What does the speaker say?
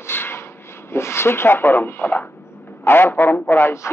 This is Siksha Parampara. Our Parampara is